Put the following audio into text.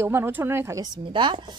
55,000원에 가겠습니다.